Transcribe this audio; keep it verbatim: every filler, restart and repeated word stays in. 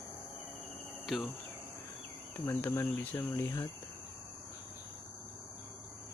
Tuh, teman-teman bisa melihat.